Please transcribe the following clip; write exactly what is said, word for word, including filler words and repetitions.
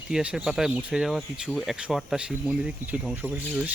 ইতিহাসের পাতায় মুছে যাওয়া কিছু একশো আটটা শিব মন্দিরের কিছু ধ্বংসাবশেষ রয়েছে।